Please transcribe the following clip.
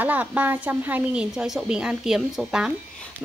Là 320.000 cho chậu bình an kiếm số 8.